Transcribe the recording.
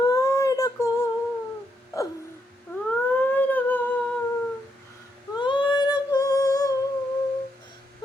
Ay, nako. Ay, nako. Ay, nako.